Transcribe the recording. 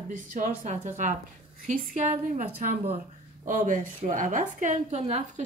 24 ساعت قبل خیس کردیم و چند بار آبش رو عوض کردیم تا نفخ.